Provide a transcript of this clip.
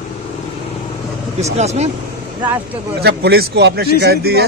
किस क्लास में? राष्ट्र। अच्छा, पुलिस को आपने शिकायत दी है?